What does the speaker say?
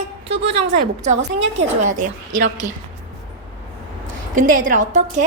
to부정사의 목적어 생략해줘야 돼요. 이렇게. 근데 얘들아, 어떻게?